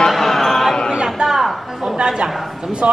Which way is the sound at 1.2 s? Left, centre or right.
Centre.